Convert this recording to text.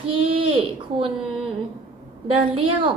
ที่คุณ เดินเลี่ยงออก